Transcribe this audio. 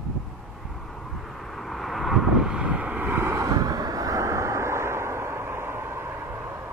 (no speech)